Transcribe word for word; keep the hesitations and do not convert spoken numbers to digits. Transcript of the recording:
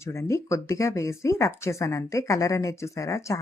చూడండి, కొద్దిగా వేసి రబ్ చేశాను అంతే. కలర్ అనేది చూసారా?